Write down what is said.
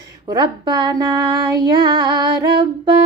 রব্বানা ইয়া।